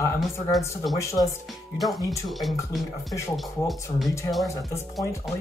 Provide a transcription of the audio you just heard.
And with regards to the wish list, you don't need to include official quotes from retailers at this point. All